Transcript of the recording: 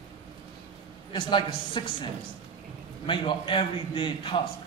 It's like a sixth sense. Make your everyday task.